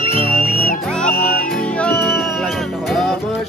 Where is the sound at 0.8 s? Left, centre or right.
Centre.